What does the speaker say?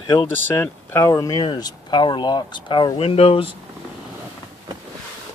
Hill descent, power mirrors, power locks, power windows.